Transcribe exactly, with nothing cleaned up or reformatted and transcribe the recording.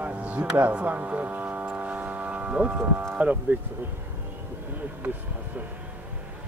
Super. Läuft doch. Halt auf dem Weg zurück. Bis passt das.